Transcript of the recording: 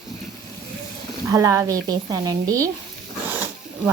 అలా వేపేసానండి.